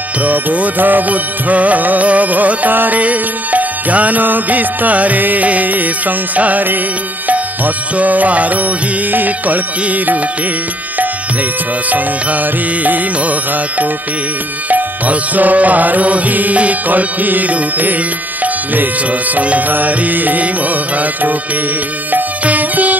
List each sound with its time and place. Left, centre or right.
0.2 s music: right
3.0 s music: right
11.9 s music: right
18.4 s speech: right
19.7 s music: right
22.4 s music: right